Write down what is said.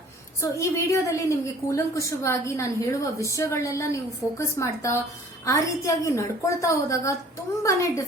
So ಈ ವಿಡಿಯೋದಲ್ಲಿ ನಿಮಗೆ ಕೂಲಂಕುಷವಾಗಿ ನಾನು ಹೇಳುವ ವಿಷಯಗಳನ್ನೆಲ್ಲ ನೀವು ಫೋಕಸ್ ಮಾಡ್ತಾ ಆ ರೀತಿಯಾಗಿ ನಡ್ಕೊಳ್ತಾ ಹೋದಾಗ ತುಂಬಾನೇ.